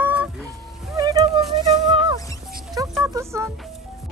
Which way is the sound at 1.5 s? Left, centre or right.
Centre.